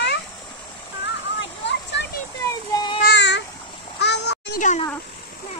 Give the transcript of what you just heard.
हाँ, और वो छोटी हाँ, और वो नहीं जाना।